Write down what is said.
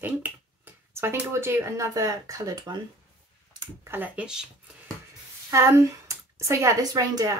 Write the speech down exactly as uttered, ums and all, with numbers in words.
Think. So I think I will do another coloured one, colour-ish. Um, so yeah, this reindeer,